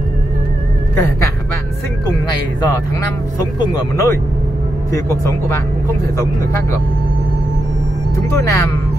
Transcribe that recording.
Kể cả bạn sinh cùng ngày giờ tháng năm, sống cùng ở một nơi, thì cuộc sống của bạn cũng không thể giống người khác được. Chúng tôi làm.